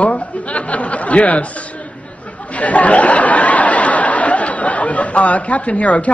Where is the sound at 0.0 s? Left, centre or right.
Left.